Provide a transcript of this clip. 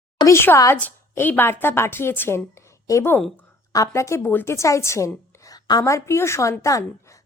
বিশ্ব আজ এই বার্তা পাঠিয়েছেন এবং আপনাকে বলতে চাইছেন, আমার প্রিয় সন্তান,